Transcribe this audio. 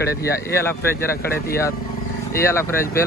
کھڑے تھیا، اے والا فریج جیڑھا کھڑے تھیا، اے والا فریج۔